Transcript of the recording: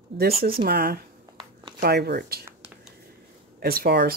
This is my favorite as far as